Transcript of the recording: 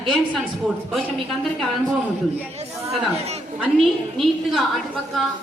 Games and sports బహుశా మీకు అందరికీ అనుభవం ఉంటుంది కదా. అన్ని నీట్గా అటుపక్క.